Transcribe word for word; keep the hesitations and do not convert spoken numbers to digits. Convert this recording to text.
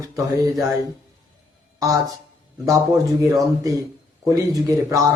হয়ে যায়। আজ দ্বাপর যুগের অন্তে কলি যুগের প্রারম্ভ।